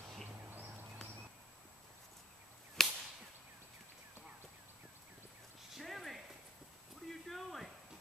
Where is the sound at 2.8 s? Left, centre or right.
Centre.